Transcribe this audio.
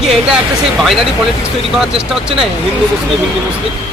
এটা একটা সেই বাইনারি পলিটিক্স তৈরি করার চেষ্টা হচ্ছে না, হিন্দু মুসলিম হিন্দু মুসলিম।